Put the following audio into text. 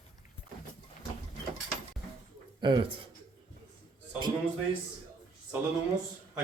Evet. Salonumuzdayız. Salonumuz.